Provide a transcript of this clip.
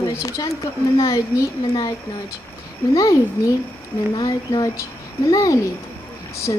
Шевченко, минають дні, минають ночі. Минають дні, минають ночі, минає літо. Ще